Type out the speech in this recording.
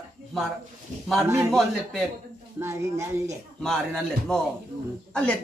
Hmar min maw an let pek? Hmarin an let. Hmarin an let maw? A let.